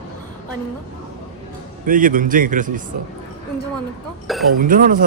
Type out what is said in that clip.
아닌가? 근데 이게 논쟁이 그래서 있어. 운전하니까? 어, 운전하는 사람.